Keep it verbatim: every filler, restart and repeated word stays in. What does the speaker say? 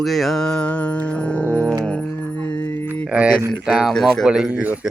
എന്താ അമ്മ പൊളി.